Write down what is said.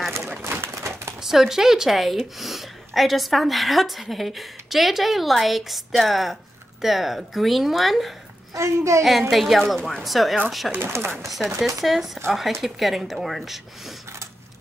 Already. So JJ, I just found that out today. JJ likes the green one and the yellow one. So I'll show you. Hold on. So this is, oh, I keep getting the orange.